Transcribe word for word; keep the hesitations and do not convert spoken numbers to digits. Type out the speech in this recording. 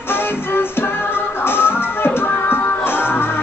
Faces filled all the.